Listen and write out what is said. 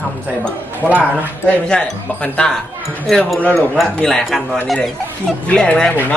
ทำใส่บักโคล่าเนาะเอ้ยไม่ใช่บักแฟนต้าเออผมเราหลงละมีหลายคันประมาณนี้เลยที่แรกนะผมว่า